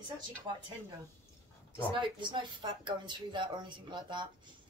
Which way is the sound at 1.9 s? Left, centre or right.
Centre.